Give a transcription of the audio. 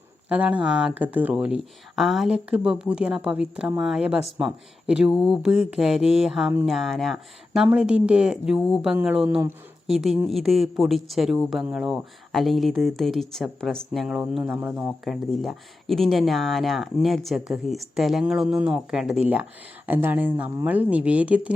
അതാണ് ആഗത് റോലി. ആലക്ക് ബഭൂതി എന്ന പവിത്രമായ ഭസ്മം. രൂപ് ഖരേ ഹം നാന, നമ്മളിതിന്റെ രൂപങ്ങളൊന്നും ഇത് പൊടിച്ച രൂപങ്ങളോ അല്ലെങ്കിൽ ഇത് ധരിച്ച പ്രശ്നങ്ങളൊന്നും നമ്മൾ നോക്കേണ്ടതില്ല. ഇതിന്റെ നാന ന ജഗഹ് സ്ഥലങ്ങളൊന്നും നോക്കേണ്ടതില്ല. എന്താണ് നമ്മൾ നിവേദ്യത്തിന്.